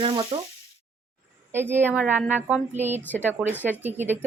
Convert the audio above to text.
মতো। এই যে আমার রান্না কমপ্লিট, সেটা করেছি আজকে কি দেখতে।